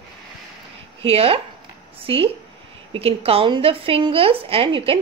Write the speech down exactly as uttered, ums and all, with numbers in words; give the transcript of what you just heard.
Here, see, you can count the fingers and you can